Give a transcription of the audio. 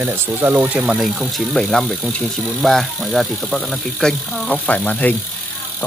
Liên hệ số Zalo trên màn hình 0975 709 943. Ngoài ra thì các bác đăng ký kênh ở góc phải màn hình.